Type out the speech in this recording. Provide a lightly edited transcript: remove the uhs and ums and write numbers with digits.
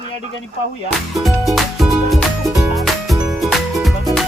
या ठिकाणी पाहूया. खूप सुंदर, खूप छान.